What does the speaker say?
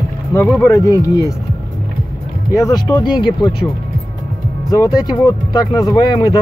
На выборы деньги есть. Я за что деньги плачу? За вот эти вот так называемые.